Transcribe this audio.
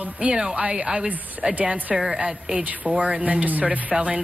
You know, I was a dancer at age 4 and then just sort of fell into